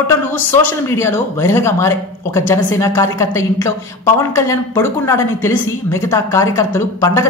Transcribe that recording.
ఫోటోలు సోషల్ మీడియాలో వైరల్గా మారాయి. ఒక జనసేన కార్యకర్త ఇంట్లో పవన్ కళ్యాణ్ పడుకున్నాడని తెలిసి మిగతా కార్యకర్తలు పండగ.